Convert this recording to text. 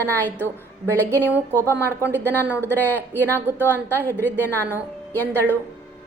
ಆಯಿತು. ಬೆಳಗ್ಗೆ ನೀವು ಕೋಪ ಮಾಡ್ಕೊಂಡಿದ್ದನ್ನ ನೋಡಿದ್ರೆ ಏನಾಗುತ್ತೋ ಅಂತ ಹೆದರಿದ್ದೆ ನಾನು ಎಂದಳು.